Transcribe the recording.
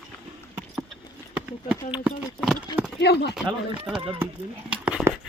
ચાલો, તમે દબી.